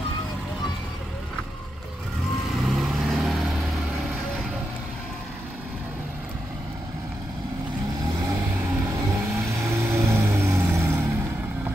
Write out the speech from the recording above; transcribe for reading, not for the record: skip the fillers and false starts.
(no speech)